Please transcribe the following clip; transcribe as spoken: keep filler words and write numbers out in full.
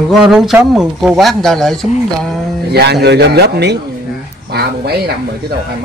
Có lối sớm cô bác người ta lại súng ta. Dạ, người gom góp miếng. Ba mươi mấy năm rồi chứ đâu.